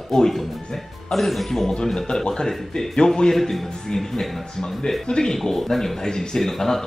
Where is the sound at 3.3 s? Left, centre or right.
Centre.